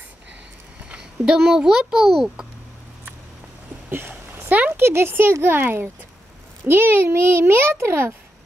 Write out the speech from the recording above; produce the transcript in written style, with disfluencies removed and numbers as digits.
Домовой паук. Самки достигают 9 миллиметров.